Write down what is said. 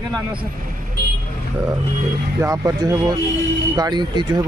यहाँ पर जो है वो गाड़ियों की जो है।